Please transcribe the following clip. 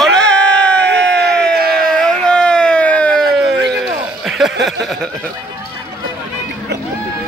¡Olé! ¡Olé!